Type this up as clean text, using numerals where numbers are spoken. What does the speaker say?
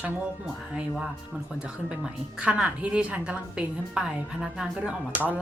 ชะโงกหัวให้ว่ามันควรจะขึ้นไปไหม ขณะที่ดิฉันกำลังปีนขึ้นไป พนักงานก็เดินออกมาต้อน